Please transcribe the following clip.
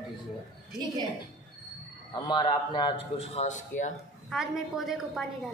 दीजिएगा। ठीक है। अम्मार, आपने आज कुछ खास किया? आज मैं पौधे को पानी डाला।